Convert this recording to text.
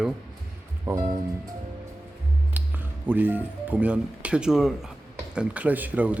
우리 보면 casual and classic이라고.